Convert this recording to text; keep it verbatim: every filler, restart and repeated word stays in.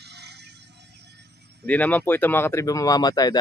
Hindi naman po ito mga katribo mamamatay.